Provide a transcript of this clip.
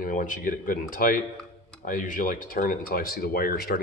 Anyway, once you get it good and tight, I usually like to turn it until I see the wire starting.